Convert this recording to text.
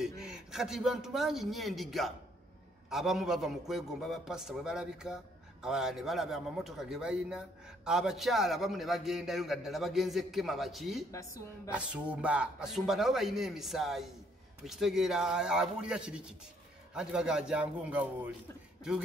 Kati bantu bangi nnyo endiga, abamu bava mu kwegomba bapasita bwe balabika, abalala ne balaba amamotoka ge balina, abakyala abamu ne bagendayo nga ddala bagenze kema baki? Basumba. Basumba. Basumba nabo balina emisaayi, okitegeera? Abuulira kiri kiti anti bagaa jangu nga wooli.